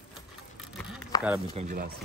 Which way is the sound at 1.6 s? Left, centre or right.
Right.